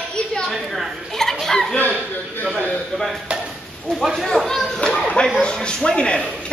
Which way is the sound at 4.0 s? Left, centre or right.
Centre.